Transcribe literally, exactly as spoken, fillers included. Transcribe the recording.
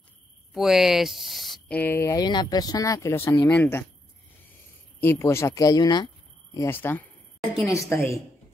Pues eh, hay una persona que los alimenta. Y pues aquí hay una y ya está. ¿Quién está ahí?